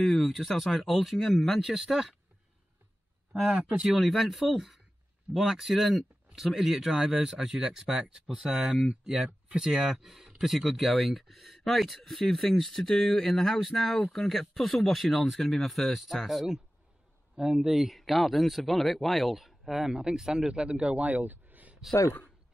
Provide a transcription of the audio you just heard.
Just outside Altrincham, Manchester. Pretty uneventful. One accident, some idiot drivers, as you'd expect, but yeah, pretty good going. Right, a few things to do in the house now. Going to put some washing on. It's going to be my first task. Back home, and the gardens have gone a bit wild. I think Sandra's let them go wild. So.